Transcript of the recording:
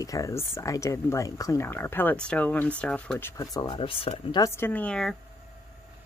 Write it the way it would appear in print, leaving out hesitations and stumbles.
Because I did like clean out our pellet stove and stuff, which puts a lot of soot and dust in the air.